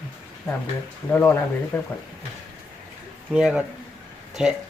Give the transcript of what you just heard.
น้ำเดือดเดี๋ยวรอน้ำเดือดแป๊บก่อน เมียก็ แทะ